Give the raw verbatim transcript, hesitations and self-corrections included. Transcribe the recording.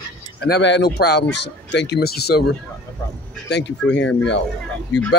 I never had no problems. Thank you, Mister Silver. No problem. Thank you for hearing me out. You better.